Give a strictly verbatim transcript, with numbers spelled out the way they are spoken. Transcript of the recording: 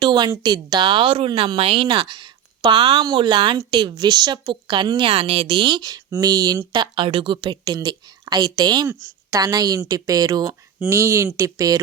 అటువంటి దారుణమైన పాము లాంటి విషపు కన్య అనేది మీ ఇంట అడుగు పెట్టింది. అయితే తన ఇంటి పేరు, నీ ఇంటి పేరు.